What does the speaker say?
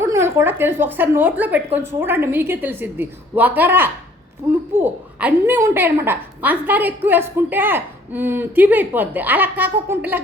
వాళ్ళు కూడా తెలుసు. ఒకసారి నోట్లో పెట్టుకొని చూడండి, మీకే తెలిసిద్ది. వగర పులుపు అన్నీ ఉంటాయి అన్నమాట. పంచదార ఎక్కువ వేసుకుంటే తీపి అయిపోద్ది. అలా కాకోకుండా.